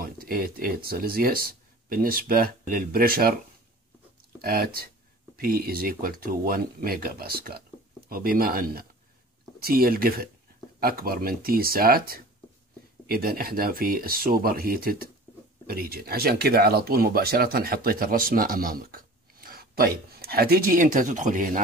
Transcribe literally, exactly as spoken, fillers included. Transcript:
ثمانية ثمانية سلسيوس بالنسبة لل pressure at P is equal to one ميجا باسكال. وبما أن T ال given أكبر من T sat، إذا إحنا في ال superheated region. عشان كذا على طول مباشرة حطيت الرسمة أمامك. طيب، حتيجي أنت تدخل هنا.